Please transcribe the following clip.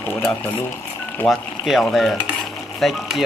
ကိးဝဲဒၣ်ဖဲလၢ ဝါကဲအီၤသဲး သဲက့